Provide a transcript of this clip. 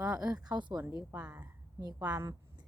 ก็เข้าสวนดีกว่า มีความ